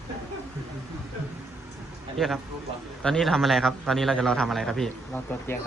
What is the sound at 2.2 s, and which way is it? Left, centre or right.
A man's voice, centre.